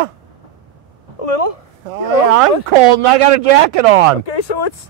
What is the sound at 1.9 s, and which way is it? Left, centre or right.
Speech, right.